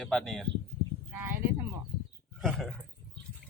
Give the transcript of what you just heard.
บัดนี้ หลายเลยซั่นบ่